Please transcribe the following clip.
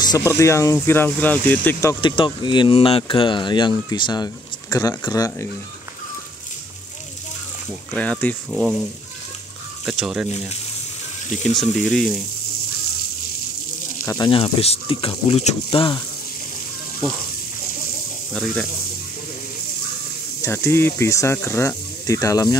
Seperti yang viral-viral di TikTok ini naga yang bisa gerak-gerak ini. Wah, kreatif wong Kejoren ini ya. Bikin sendiri ini. Katanya habis 30 juta. Wah, ngeri rek. Jadi bisa gerak di dalamnya.